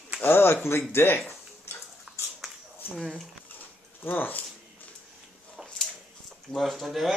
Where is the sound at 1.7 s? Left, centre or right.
Left.